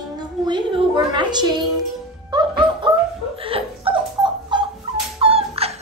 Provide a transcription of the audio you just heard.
Woo, we're matching. Oh, oh, oh. Oh, oh, oh, oh.